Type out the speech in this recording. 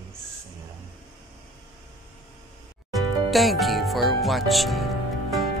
Ayan. Thank you for watching.